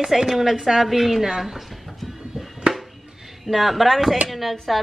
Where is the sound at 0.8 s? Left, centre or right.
Centre.